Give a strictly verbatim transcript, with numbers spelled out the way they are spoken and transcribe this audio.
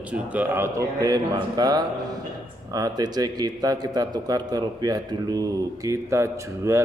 Ke autobuy, maka A T C kita kita tukar ke rupiah dulu, kita jual.